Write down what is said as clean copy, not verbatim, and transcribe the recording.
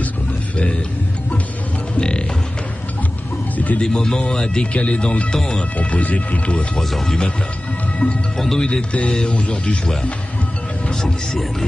Ce qu'on a fait. Mais c'était des moments à décaler dans le temps, à proposer plutôt à 3 heures du matin. Pendant il était 11 heures du soir. On s'est laissé aller.